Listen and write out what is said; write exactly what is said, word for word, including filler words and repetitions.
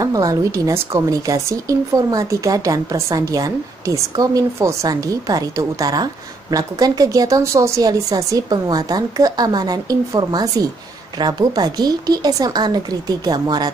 Melalui Dinas Komunikasi Informatika dan Persandian, Diskominfosandi Barito Utara, melakukan kegiatan sosialisasi penguatan keamanan informasi Rabu pagi di S M A Negeri tiga Muara.